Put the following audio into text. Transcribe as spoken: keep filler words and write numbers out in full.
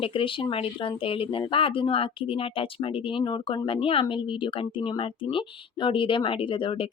Decoration ಮಾಡಿದ್ರು ಅಂತ ಹೇಳಿದ್ನಲ್ವ, ಅದನ್ನು ಹಾಕಿದ್ದೀನಿ, ಅಟ್ಯಾಚ್ ಮಾಡಿದ್ದೀನಿ, ನೋಡ್ಕೊಂಡು ಬನ್ನಿ. ಆಮೇಲೆ ವೀಡಿಯೋ ಕಂಟಿನ್ಯೂ ಮಾಡ್ತೀನಿ. ನೋಡಿ, ಇದೇ ಮಾಡಿರೋದು.